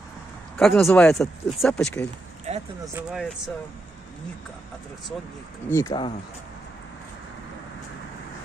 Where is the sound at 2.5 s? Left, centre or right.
Right.